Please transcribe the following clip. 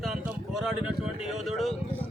పోరాడినటువంటి యోధుడు.